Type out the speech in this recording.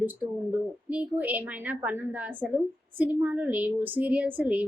ఏడుస్తూ ఉండు. నీకు ఏమైనా పనుందా అసలు? సినిమాలు లేవు, సీరియల్స్ లేవు.